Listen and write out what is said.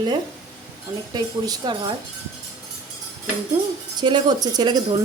অনেকটাই পরিষ্কার হয়, কিন্তু ছেলে করছে, ছেলেকে ধন্য।